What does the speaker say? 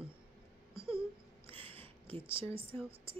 Get yourself